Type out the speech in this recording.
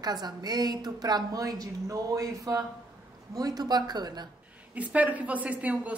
Casamento, para mãe de noiva, muito bacana. Espero que vocês tenham gostado.